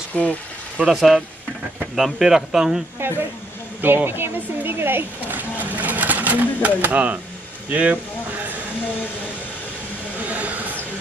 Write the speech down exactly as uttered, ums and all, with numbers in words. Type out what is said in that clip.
इसको थोड़ा सा दम पे रखता हूँ। तो में सिंधी कढ़ाई। हाँ, ये।